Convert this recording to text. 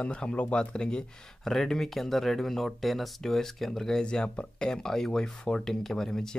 अंदर हम लोग बात करेंगे Redmi के अंदर Redmi Note 10s device के अंदर गाइस यहाँ पर MIUI 14 के बारे में। जी।